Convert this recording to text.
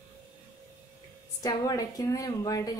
Stove അടയ്ക്കുന്നതിന് മുമ്പായിട്ട്.